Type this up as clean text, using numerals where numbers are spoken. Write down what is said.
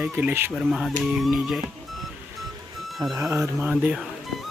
કિલેશ્વર મહાદેવની જય. હર હર મહાદેવ.